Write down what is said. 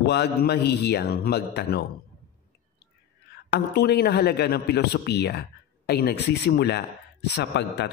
Huwag mahihiyang magtanong. Ang tunay na halaga ng pilosopiya ay nagsisimula sa pagtatanong.